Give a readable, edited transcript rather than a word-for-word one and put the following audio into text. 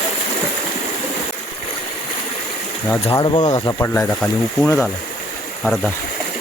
हा झाड बघा कसला पडलाय आता खाली, उपूनच आलाय अर्धा.